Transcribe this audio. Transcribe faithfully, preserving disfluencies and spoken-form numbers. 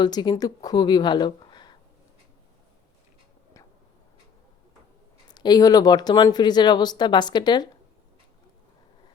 বলছি কিন্তু খুবই ভালো। এই হলো বর্তমান ফ্রিজের অবস্থা বাস্কেটের।